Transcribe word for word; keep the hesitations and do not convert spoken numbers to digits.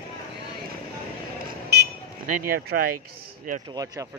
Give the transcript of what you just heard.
And then you have trikes. You have to watch out for.